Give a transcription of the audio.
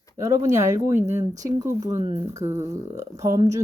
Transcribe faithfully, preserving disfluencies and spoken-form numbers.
여러분이 알고 있는 친구분 그 범주.